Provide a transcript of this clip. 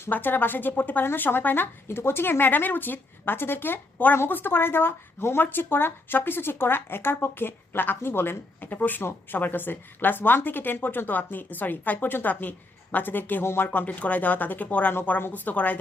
বাচ্চারা বাসায় যেয়ে পড়তে পারে না, সময় পায় না। কিন্তু কোচিংয়ের ম্যাডামের উচিত বাচ্চাদেরকে পড়া মুখস্থ করায় দেওয়া, হোমওয়ার্ক চেক করা, সব কিছু চেক করা। একার পক্ষে আপনি বলেন, একটা প্রশ্ন সবার কাছে, ক্লাস 1 থেকে 10 পর্যন্ত আপনি, সরি 5 পর্যন্ত আপনি বাচ্চাদেরকে হোমওয়ার্ক কমপ্লিট করায় দেওয়া, তাদেরকে পড়ানো, পড়া মুখস্থ করায়।